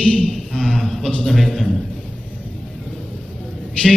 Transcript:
What's the right term?